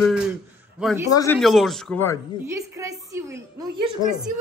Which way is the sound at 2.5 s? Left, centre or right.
Centre.